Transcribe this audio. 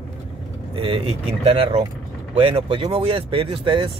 Y Quintana Roo. Bueno, pues yo me voy a despedir de ustedes.